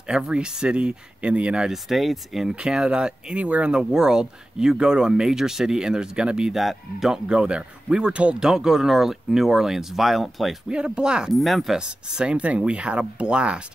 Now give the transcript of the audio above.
Every city in the United States, in Canada, anywhere in the world, you go to a major city and there's going to be that don't go there. We were told don't go to New Orleans, violent place. We had a blast. Memphis, same thing. We had a blast.